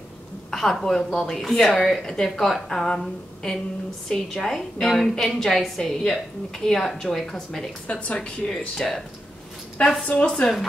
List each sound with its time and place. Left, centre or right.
0.5 s a woman's voice: centre
7.8 s speech: left
8.5 s a woman's voice: centre
10.0 s speech: left